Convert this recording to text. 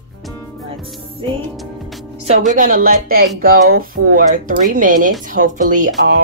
Let's see. So we're gonna let that go for 3 minutes. Hopefully all